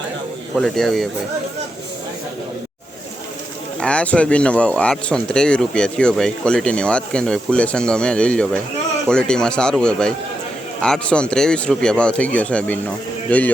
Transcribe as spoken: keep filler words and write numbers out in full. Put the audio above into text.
Quality આવી છે ભાઈ. આ સોયાબીનનો ભાવ આઠસો ને ત્રેવીસ રૂપિયા થયો ભાઈ. ક્વોલિટીની વાત કરીએ તો ભાઈ, ફૂલે સંગમ હે, જોઈ લો ભાઈ. ક્વોલિટીમાં સારું હોય ભાઈ. આઠસો ને ત્રેવીસ રૂપિયા ભાવ થઈ ગયો સોયાબીનનો, જોઈ લો.